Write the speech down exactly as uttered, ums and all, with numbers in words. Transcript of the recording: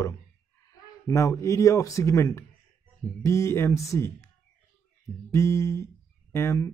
Now area of segment B M C, B M.